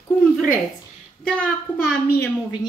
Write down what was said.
Cum vreți. Dar acum mie m-a venit.